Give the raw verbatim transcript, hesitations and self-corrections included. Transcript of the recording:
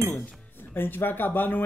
England. A gente vai acabar no.